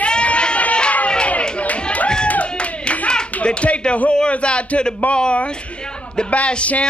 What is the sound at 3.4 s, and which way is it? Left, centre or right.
Speech, left.